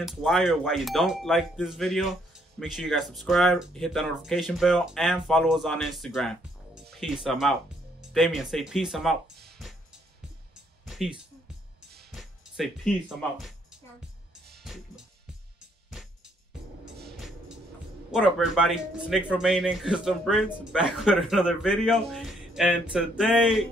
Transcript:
Why or why you don't like this video. Make sure you guys subscribe, hit that notification bell, and follow us on Instagram. Peace, I'm out. Damien, say peace, I'm out. Peace. Say peace, I'm out. What up, everybody? It's Nick from A&N Custom Prints, back with another video. And today